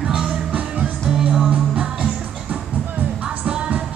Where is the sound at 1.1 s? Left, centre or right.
Centre.